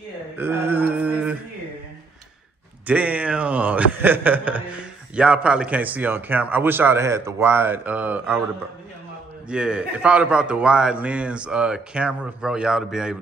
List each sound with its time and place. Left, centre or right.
0.4 s mantra: centre
2.9 s a man's voice: centre
9.5 s a man's voice: centre